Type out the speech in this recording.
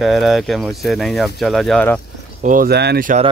कह रहा है कि मुझसे नहीं अब चला जा रहा। वो जैन इशारा।